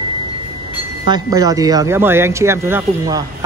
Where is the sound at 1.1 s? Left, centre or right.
Centre.